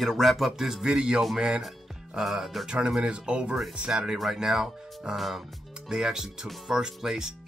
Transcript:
Gonna wrap up this video, man. Their tournament is over. It's Saturday right now. They actually took first place.